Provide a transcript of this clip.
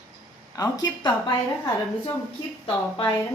เอาคลิปต่อไปนะคะท่านผู้ชมคลิปต่อไปนะ